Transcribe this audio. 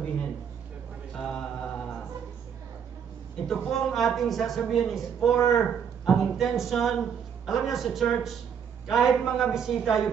Sabihin. Ito po ang ating sasabihin is for ang intention. Alam niyo sa church, kahit mga bisita, you